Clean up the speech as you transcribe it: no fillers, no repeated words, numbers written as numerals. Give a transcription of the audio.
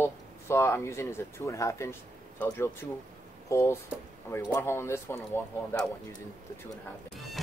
Saw I'm using is a 2.5 inch, so I'll drill two holes. I'm going to be one hole in this one and one hole in that one using the 2.5 inch.